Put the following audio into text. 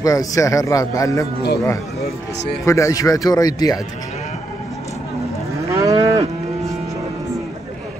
الساهر راه معلم وراه كل عجباتو راه يدي عندك.